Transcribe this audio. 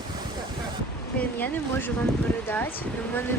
Блін, я не можу вам передати, але в мене.